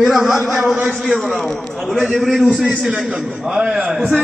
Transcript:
मेरा हाल क्या होगा इसलिए रो रहा हूँ। बोले जिब्रील उसे ही सिलेक्ट कर लो, उसे।